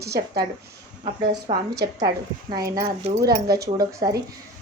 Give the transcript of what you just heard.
చెప్తాడు. అప్పుడు స్వామి చెప్తాడు, నాయన దూరంగా చూడొకసారి.